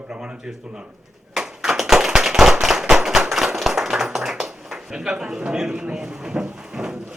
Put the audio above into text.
ప్రమాణం చేస్తున్నాను. మీరు.